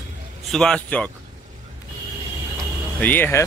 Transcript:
सुभाष चौक। ये है।